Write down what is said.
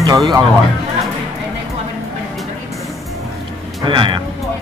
เฮ้ยอร่อย ที่ไหนอ่ะ?